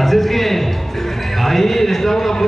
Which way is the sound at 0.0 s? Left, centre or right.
Centre.